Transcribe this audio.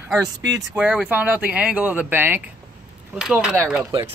Our speed square, we found out the angle of the bank. Let's go over that real quick.